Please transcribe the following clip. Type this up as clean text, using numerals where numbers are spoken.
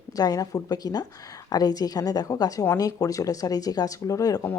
জানি না ফুটবে কি না। আর এই যে এখানে দেখো গাছে অনেক কড়ি চলে এসেছে। আর এই যে গাছগুলোরও এরকম।